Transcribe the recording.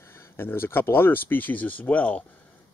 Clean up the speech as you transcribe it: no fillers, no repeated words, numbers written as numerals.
And there's a couple other species as well.